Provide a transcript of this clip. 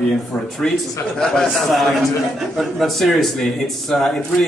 Be in for a treat. But seriously, it really.